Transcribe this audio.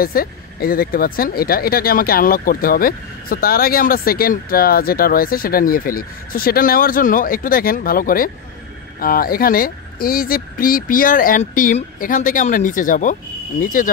এই যে দেখতে পাচ্ছেন, এটাকে আমাকে আনলক করতে হবে। সো তার আগে আমরা সেকেন্ড যেটা রয়েছে সেটা নিয়ে ফেলি। সো সেটা নেওয়ার জন্য একটু দেখেন ভালো করে, এখানে এই যে peer and team, এখান থেকে আমরা নিচে যাব। নিচে।